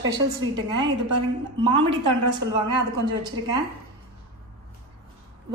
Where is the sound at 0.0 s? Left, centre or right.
Centre.